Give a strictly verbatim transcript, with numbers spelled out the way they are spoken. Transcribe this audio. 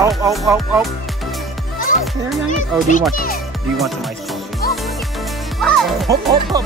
Oh, oh, oh, oh. Here, youngin. Oh, do you want, do you want some iced coffee? Oh, oh, oh, oh.